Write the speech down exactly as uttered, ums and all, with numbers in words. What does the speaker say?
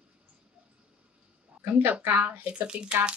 咁就加喺側邊加。